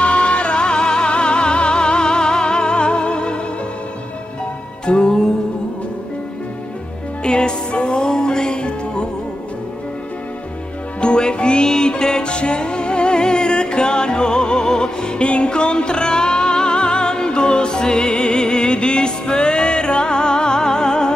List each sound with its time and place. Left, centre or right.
0.0 s music: left
4.8 s music: left
7.2 s music: left
11.0 s music: left